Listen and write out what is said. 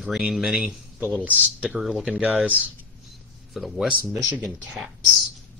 Green mini, the little sticker-looking guys for the West Michigan Caps.